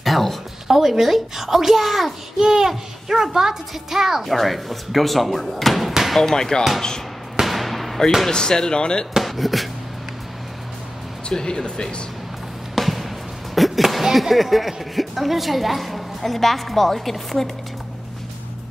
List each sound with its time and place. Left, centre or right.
0.0 s a sound: centre
0.7 s a child's voice: centre
6.1 s speech: centre
7.3 s basketball bounce: centre
8.3 s speech: centre
9.2 s speech: centre
11.2 s speech: centre
12.7 s music: centre
13.6 s a child's voice: centre